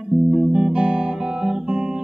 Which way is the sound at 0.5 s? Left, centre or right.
Centre.